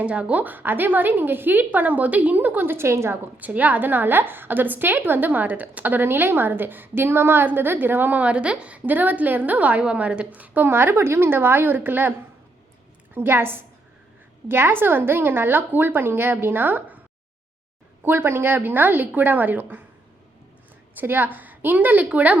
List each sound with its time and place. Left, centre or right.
0.0 s a woman's voice: right
3.3 s a woman's voice: right
13.1 s a woman's voice: right
18.0 s a woman's voice: right
20.9 s a woman's voice: right